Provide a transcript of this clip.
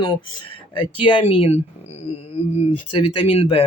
Тіамін, це вітамін В.